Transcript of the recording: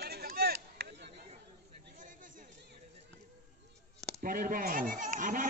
পরের বল আবার।